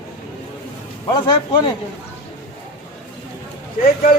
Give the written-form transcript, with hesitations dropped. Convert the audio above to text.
बाळासाहेब कोण आहे? 46.